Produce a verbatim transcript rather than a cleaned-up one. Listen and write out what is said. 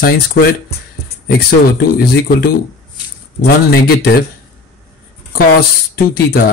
Sine squared x over two is equal to one negative cos two theta.